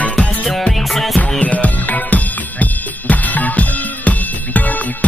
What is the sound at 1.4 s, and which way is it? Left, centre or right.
Music, left.